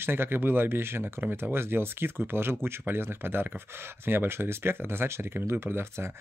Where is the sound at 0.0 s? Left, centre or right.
Right.